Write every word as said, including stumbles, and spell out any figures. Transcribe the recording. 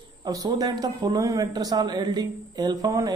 अब show that the following vectors are L D, alpha one.